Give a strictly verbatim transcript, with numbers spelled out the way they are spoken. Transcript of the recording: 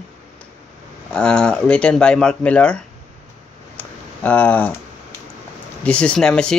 Uh, written by Mark Millar. Uh, this is Nemesis.